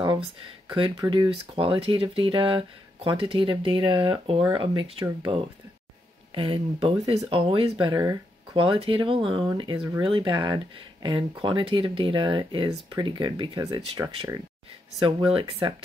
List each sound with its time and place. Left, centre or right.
1.0 s speech: centre